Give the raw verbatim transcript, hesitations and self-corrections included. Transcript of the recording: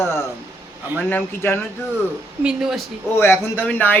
আমার নাম কি জানো তো? বিন্দুমাসি। ও, এখন তো আমি নাই।